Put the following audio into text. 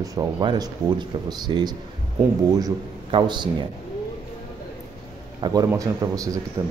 Pessoal, várias cores para vocês, com bojo, calcinha. Agora mostrando para vocês aqui também.